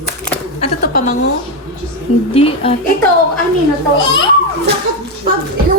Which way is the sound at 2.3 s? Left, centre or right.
Centre.